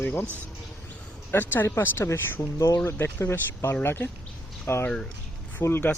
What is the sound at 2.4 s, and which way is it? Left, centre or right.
Speech, left.